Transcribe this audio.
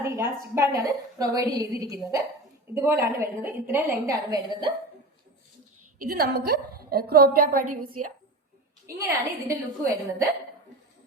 Elastic band ആണ് provide ചെയ്തിരിക്കുന്നത്. ഇതുപോലാണ് വരുന്നത്. ഇത്രയും ലെങ്ത് ആണ് വരുന്നത്. ഇത് നമുക്ക് ക്രോപ്പ് ടോപ്പ് ആയിട്ട് യൂസ് ചെയ്യാം. ഇങ്ങനെയാണ് ഇതിന്റെ ലുക്ക് വരുന്നത്.